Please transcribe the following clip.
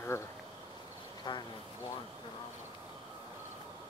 Her kind of warrant.